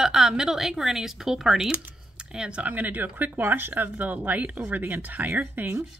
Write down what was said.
Middle egg, we're going to use Pool Party. And so I'm going to do a quick wash of the light over the entire thing.